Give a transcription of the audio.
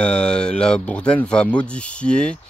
La bourdaine va modifier